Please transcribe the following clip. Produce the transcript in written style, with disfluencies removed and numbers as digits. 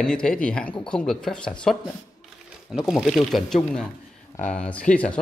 Như thế thì hãng cũng không được phép sản xuất nữa. Nó có một cái tiêu chuẩn chung là khi sản xuất.